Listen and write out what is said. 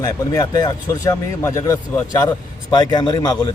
नाही, पण मी आता अक्षरशः मी माझ्याकडे 4 स्पाय कॅमेरे मागवले.